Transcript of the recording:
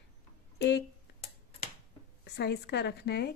एक साइज़ का रखना है।